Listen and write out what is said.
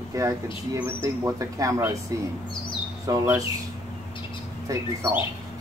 Okay, I can see everything what the camera is seeing. So let's take this off.